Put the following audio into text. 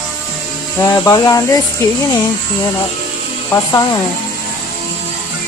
Barang dia sikit je ni, tinggal nak pasang je.